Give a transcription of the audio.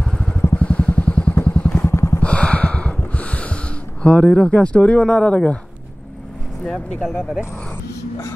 अरे हीरो क्या स्टोरी बना रहा था क्या? स्नैप निकल रहा था रे।